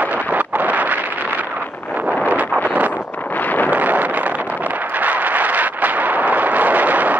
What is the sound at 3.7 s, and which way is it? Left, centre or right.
Wind noise, right.